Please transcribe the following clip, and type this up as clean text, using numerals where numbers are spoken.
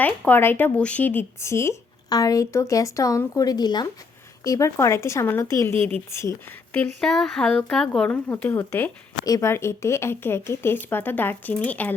কড়াইটা বসিয়ে দিচ্ছি। আর এই তো গ্যাসটা অন করে দিলাম। এবার কড়াইতে সামান্য তেল দিয়ে দিচ্ছি। তেলটা হালকা গরম হতে হতে এবার এতে একে একে তেজপাতা, দারচিনি, এলাচ।